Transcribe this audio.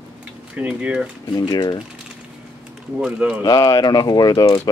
Pinion gear. Pinion gear. Who ordered those? I don't know who ordered those, but.